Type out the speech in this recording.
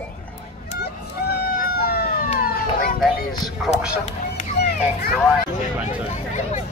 I think that is Croxon and Gray.